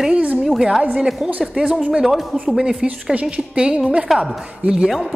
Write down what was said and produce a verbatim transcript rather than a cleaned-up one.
três mil reais, ele é com certeza um dos melhores custo-benefícios que a gente tem no mercado. Ele é um